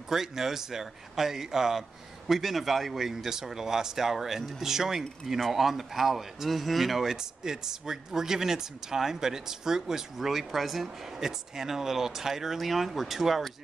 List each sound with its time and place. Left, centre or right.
0.1 s speech: centre
7.2 s speech: centre